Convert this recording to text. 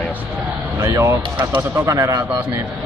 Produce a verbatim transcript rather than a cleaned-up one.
No joo, katsoo sitä tokan erää taas, niin.